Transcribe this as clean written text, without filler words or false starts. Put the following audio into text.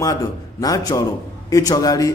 Mmadụ na achọrọ ịchọgharị.